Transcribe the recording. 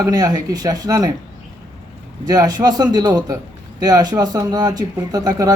मागणी आहे की शासनाने जे आश्वासन दिलं होतं ते आश्वासनाची पूर्तता करावी.